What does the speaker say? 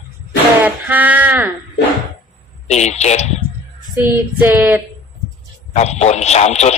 85 47 47 ครับบนสามชุด